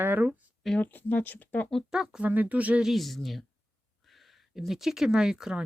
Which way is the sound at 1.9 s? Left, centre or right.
Centre.